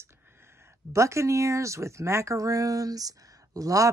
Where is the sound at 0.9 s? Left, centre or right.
Right.